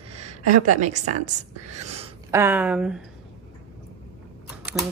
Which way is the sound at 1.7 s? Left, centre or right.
Right.